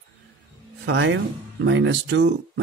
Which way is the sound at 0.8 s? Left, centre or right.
Right.